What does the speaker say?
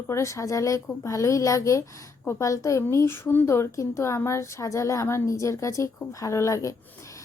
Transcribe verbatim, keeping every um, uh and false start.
করে সাজালে খুব ভালোই লাগে। গোপাল তো এমনিই সুন্দর, কিন্তু আমার সাজালে আমার নিজের কাছেই খুব ভালো লাগে।